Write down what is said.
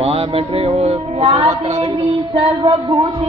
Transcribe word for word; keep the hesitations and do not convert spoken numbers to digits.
वहाँ बैठ रहे हो। या देवी सर्वभूतेषु।